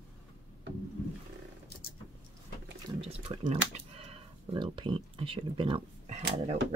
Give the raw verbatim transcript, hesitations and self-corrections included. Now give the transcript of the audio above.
I'm just putting out a little paint. I should have been out, had it out.